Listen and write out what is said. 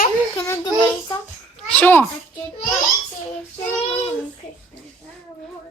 Can I do myself? શું?